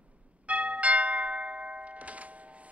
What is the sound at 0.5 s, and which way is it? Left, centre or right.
Music, right.